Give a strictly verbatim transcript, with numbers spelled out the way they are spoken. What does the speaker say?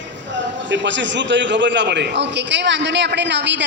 એ પછી શું થયું ખબર ના પડી. ઓકે, કંઈ વાંધો નહીં, આપણે નવી.